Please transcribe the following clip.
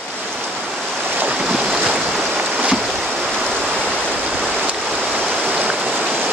(no speech)